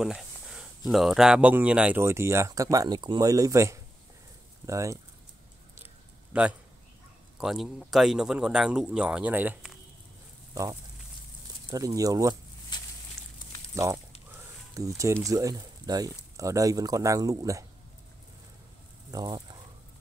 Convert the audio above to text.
Này, nở ra bông như này rồi thì các bạn này cũng mới lấy về. Đấy. Đây, có những cây nó vẫn còn đang nụ nhỏ như này đây. Đó, rất là nhiều luôn. Đó, từ trên dưới này, đấy, ở đây vẫn còn đang nụ này. Đó.